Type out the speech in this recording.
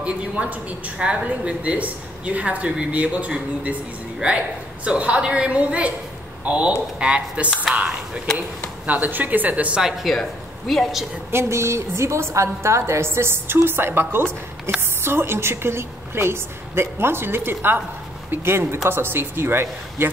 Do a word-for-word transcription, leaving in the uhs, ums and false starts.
If you want to be traveling with this, you have to be able to remove this easily, right? So how do you remove it? All at the side, okay? Now the trick is at the side here. We actually, in the Zibos Anta, there's this two side buckles. It's so intricately placed that once you lift it up, again, because of safety, right? You have